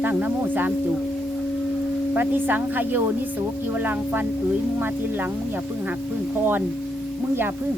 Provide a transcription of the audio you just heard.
ตั้งนะโมสามจุ ปฏิสังขโยนิโสกิวลังฟันเอ๋ยมึงมาทีหลังมึงอย่าพึ่งหักพึ่งคอน มึงอย่าพึ่ง